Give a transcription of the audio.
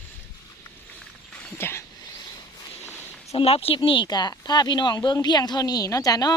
จ้ะ สำหรับคลิปนี้ก็พาพี่น้องเบิ่งเพียงเท่านี้เนาะจ้ะเนาะ